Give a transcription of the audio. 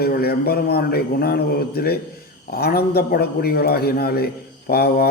எம்பெருமானுடைய குணானுபவத்திலே ஆனந்தப்படக்கூடியவளாகினாலே பாவா.